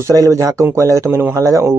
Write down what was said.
दूसरा लेवल जहाँ कम कॉइन लगा तो मैंने वहाँ लगा और।